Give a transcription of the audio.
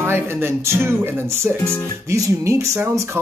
And then 2, and then 6. These unique sounds come